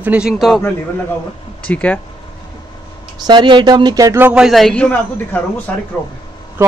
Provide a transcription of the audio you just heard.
Finishing तो अपना label लगा हुआ। ठीक है, सारी आइटम अपनी कैटलॉग वाइज आएगी। जो मैं आपको दिखा रहा हूँ वो सारे क्रॉप है।